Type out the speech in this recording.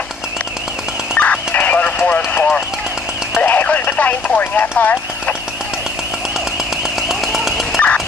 Ladder 4 has par. The headquarters Battalion 4, you have par?